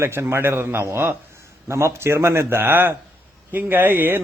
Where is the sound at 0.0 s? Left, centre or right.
Right.